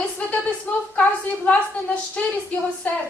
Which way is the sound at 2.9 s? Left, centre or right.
Left.